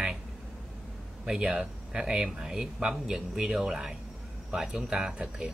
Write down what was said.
Bây giờ các em hãy bấm dừng video lại và chúng ta thực hiện.